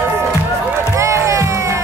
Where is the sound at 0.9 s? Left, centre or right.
Right.